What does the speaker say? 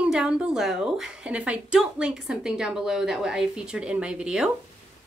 Down below, and if I don't link something down below that I featured in my video,